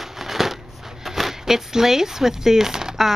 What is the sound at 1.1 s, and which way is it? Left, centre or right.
Speech, centre.